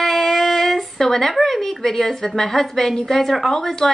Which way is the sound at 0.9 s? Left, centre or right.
Centre.